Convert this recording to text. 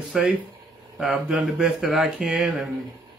Safe. I've done the best that I can, and